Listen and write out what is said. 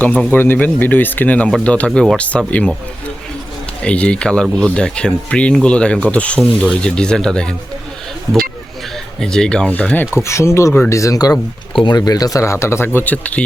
Confirm করে নেবেন। Video স্ক্রিনে নাম্বার দেওয়া থাকবে, হোয়াটসঅ্যাপ, ইমো। এই যে এই কালারগুলো দেখেন, প্রিন্টগুলো দেখেন কত সুন্দর। এই যে ডিজাইনটা দেখেন, এই যে এই গাউনটা, হ্যাঁ, খুব সুন্দর করে ডিজাইন করা। কোমরে বেল্ট আছে আর হাতাটা থাকবে হচ্ছে 3।